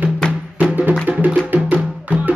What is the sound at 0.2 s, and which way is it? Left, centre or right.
Music, centre.